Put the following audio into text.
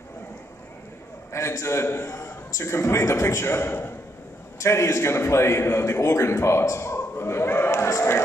And to complete the picture, Teddy is going to play the organ part on the.